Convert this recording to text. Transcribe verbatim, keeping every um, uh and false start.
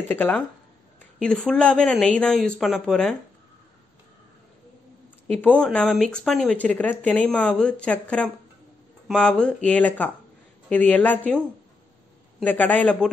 சேர்த்துக்கலாம். இது ஃபுல்லாகவே நான் நெய் தான் யூஸ் பண்ண போகிறேன். இப்போது நாம் மிக்ஸ் பண்ணி வச்சுருக்கிற தினை மாவு, சர்க்கரை மாவு, ஏலக்காய் இது எல்லாத்தையும் இந்த கடாயில் போட்டு.